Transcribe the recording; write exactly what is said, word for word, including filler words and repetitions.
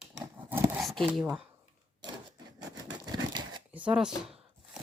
з Києва. І зараз.